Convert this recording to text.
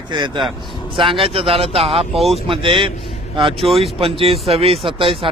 येतं. सांगायचं झालं तर हा पाऊस म्हणजे 24, 25, 26, 27.